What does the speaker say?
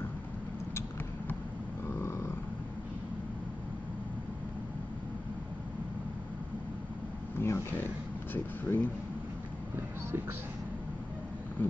Yeah, okay, take 3, 6.